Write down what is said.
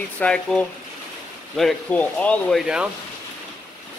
Cycle, let it cool all the way down.